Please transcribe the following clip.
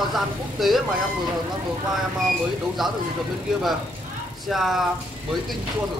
Gian quốc tế mà em vừa qua em mới đấu giá từ thị trường bên kia về. Xe mới tinh chưa sử.